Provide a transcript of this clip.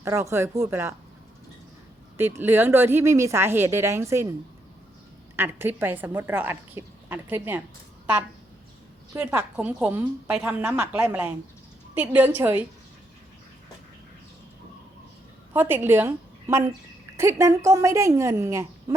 เราเคยพูดไปแล้ว ติดเหลืองโดยที่ไม่มีสาเหตุใดๆทั้งสิ้น อัดคลิปไปสมมติเราอัดคลิปเนี่ย ตัด พืชผักขมๆไปทำน้ำหมักไล่แมลง ติดเหลืองเฉย พอติดเหลืองมันคลิปนั้นก็ไม่ได้เงินไง